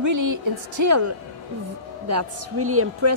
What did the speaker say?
Really, and still, that's really impressive.